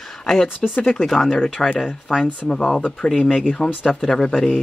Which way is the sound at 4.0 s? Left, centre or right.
Centre.